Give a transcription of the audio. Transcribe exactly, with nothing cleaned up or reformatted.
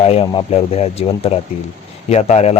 कायम आपल्या हृदयात जिवंत राहतील. या ताऱ्याला.